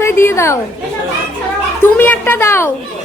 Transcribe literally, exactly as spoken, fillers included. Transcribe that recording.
দিয়ে দাও, তুমি একটা দাও।